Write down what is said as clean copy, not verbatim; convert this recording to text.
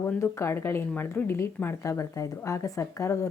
ಒಂದು ಕಾರ್ಡ್ಗಳು ಏನು ಮಾಡಿದ್ರು, ಡಿಲೀಟ್ ಮಾಡ್ತಾ ಬರ್ತಾಯಿದ್ರು. ಆಗ ಸರ್ಕಾರದವ್ರು.